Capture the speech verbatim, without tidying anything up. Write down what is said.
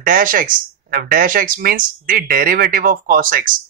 Dash x, f dash x means the derivative of cos x.